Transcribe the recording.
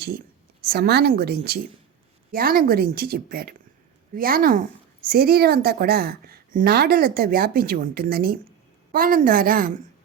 సమానం గురించి, వ్యానం గురించి చెప్పాడు. వ్యానం శరీరం అంతా కూడా నాడులతో వ్యాపించి ఉంటుందని, అపానం ద్వారా.